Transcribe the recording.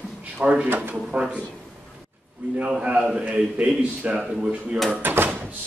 charging for parking. We now have a baby step in which we are